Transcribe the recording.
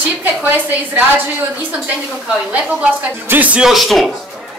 Šipke koje se izrađuju istom tehnikom kao i lepoglavska. Ti si još tu!